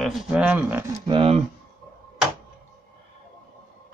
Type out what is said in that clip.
FM, FM.